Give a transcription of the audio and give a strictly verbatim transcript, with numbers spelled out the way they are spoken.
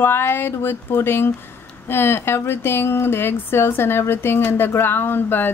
Tried with putting uh, everything, the eggshells and everything in the ground, but